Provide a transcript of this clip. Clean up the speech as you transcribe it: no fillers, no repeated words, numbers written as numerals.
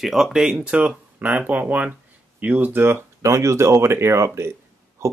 If you're updating to 9.1, don't use the over-the-air update. Hook